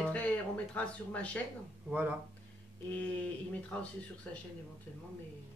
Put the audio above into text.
On mettra sur ma chaîne. Voilà. Et il mettra aussi sur sa chaîne éventuellement, mais.